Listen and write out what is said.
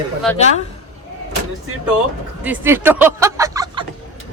बघा. दिसती टोप. दिसती टोप.